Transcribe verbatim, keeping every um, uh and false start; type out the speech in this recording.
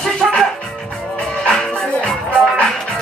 시청자.